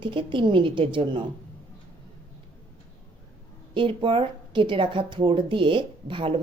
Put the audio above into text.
থেকে 3 মিনিটের জন্য। এরপর কেটে রাখা থোড় দিয়ে ভালো।